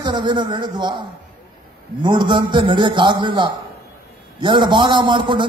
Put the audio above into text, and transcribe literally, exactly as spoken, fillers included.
ನಾವೇನಾದ್ರು ಹೇಳಿದ್ವಾ? ನುಡ್ದಂತೆ ನಡೆಯಕ್ಕಾಗ್ಲಿಲ್ಲ. ಎರಡು ಭಾಗ ಮಾಡ್ಕೊಂಡು.